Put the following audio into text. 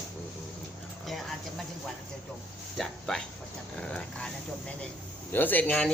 แต่อาจจะไม่ถึงวันจะจบ จัดไป ก็จะวันอังคารนะจบแน่ เดี๋ยวเสร็จงาน